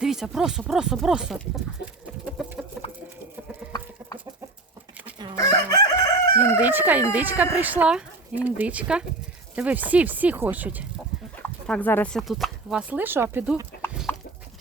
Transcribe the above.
Дивіться, просо, просо, просо. Індичка, індичка прийшла. Індичка. Диви, всі, всі хочуть. Так, зараз я тут вас лишу, а піду.